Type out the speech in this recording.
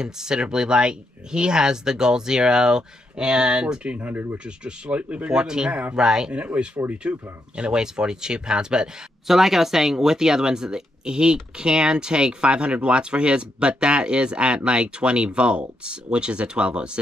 Considerably light. He has the Goal Zero and 1400, which is just slightly bigger than half, right? And it weighs 42 pounds. And it weighs 42 pounds. But so like I was saying, with the other ones, he can take 500 watts for his, but that is at like 20 volts, which is a 12 volt.